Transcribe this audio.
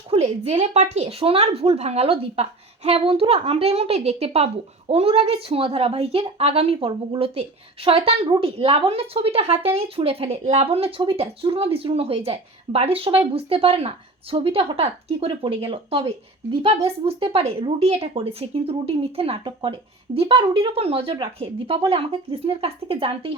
খুলে জেলে পাঠিয়ে সোনার ভুল ভাঙালো দীপা। হ্যাঁ বন্ধুরা, আমরা এমনটাই দেখতে পাবো অনুরাগের ছোঁয়া ধারাবাহিকের আগামী পর্বগুলোতে। শয়তান রুটি লাবণ্যের ছবিটা হাতে নিয়ে ছুঁড়ে ফেলে। লাবণ্যের ছবিটা চূর্ণ বিচূর্ণ হয়ে যায়। বাড়ির সবাই বুঝতে পারে না ছবিটা হঠাৎ কি করে পড়ে গেল। তবে দীপা বেশ বুঝতে পারে রুডি এটা করেছে, কিন্তু রুডি মিথ্যে নাটক করে। দীপা রুডির ওপর নজর রাখে। দীপা বলে, আমাকে কৃষ্ণের কাছ থেকে জানতেই।